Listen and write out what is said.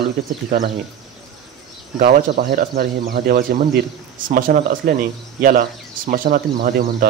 तालुक्याचे ठिकाण आहे. गावाच्या बाहेर असणारे हे महादेवाचे मंदिर स्मशानात असल्याने याला स्मशानातील महादेव म्हणतात.